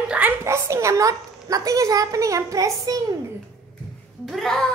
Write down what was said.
I'm pressing. I'm not. Nothing is happening. I'm pressing. Bro.